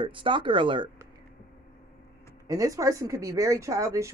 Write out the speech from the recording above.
Stalker alert. And this person could be very childish.